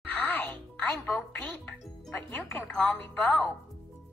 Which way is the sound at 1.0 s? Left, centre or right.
Left.